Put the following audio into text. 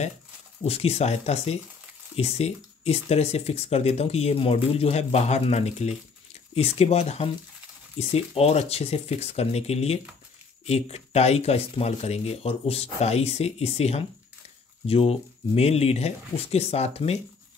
उसकी सहायता से इसे इस तरह से फिक्स कर देता हूँ कि ये मॉड्यूल जो है बाहर ना निकले। इसके बाद हम इसे और अच्छे से फिक्स करने के लिए एक टाई का इस्तेमाल करेंगे और उस टाई से इसे हम जो मेन लीड है उसके साथ में।